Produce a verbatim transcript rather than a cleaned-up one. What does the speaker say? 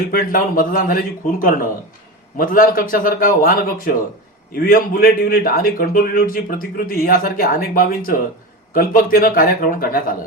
Paint लावून मतदान झाल्याची खूण करणं, मतदान कक्षासारखा वाहन कक्ष, EVM bullet unit आणि कंट्रोल युनिटची प्रतिकृती यासारख्या अनेक बाबींचं कल्पकतेनं कार्यक्रमण करण्यात आलं.